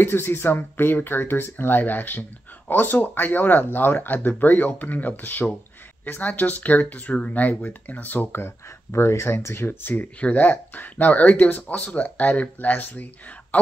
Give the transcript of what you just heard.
To see some favorite characters in live action. Also, I yelled out loud at the very opening of the show. It's not just characters we reunite with in Ahsoka. Very exciting to hear that. Now, Eric Davis also added, lastly, I